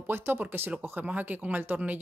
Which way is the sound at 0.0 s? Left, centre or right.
Right.